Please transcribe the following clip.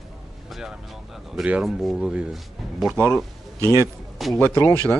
1,5 yil oldi. 1,5 bo'ldi deydi. Bortlar kengayib ulg'aytirilgan.